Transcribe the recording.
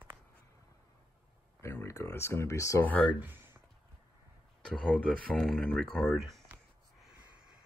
There we go. It's going to be so hard to hold the phone and record.